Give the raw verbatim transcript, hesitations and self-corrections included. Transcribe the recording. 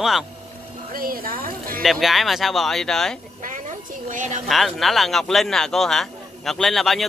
Đúng không? Bỏ đi rồi đó. Đẹp gái mà sao bỏ gì trời? Ba nó chi que đâu. Hả? Nó là Ngọc Linh hả cô hả? Ngọc Linh là bao nhiêu?